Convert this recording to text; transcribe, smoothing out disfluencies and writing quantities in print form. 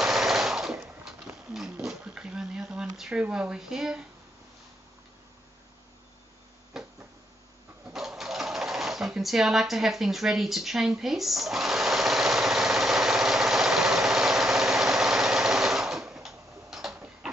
And we'll quickly run the other one through while we're here. So you can see I like to have things ready to chain piece.